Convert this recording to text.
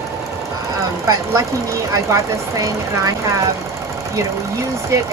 But lucky me, I got this thing and I have, you know, used it.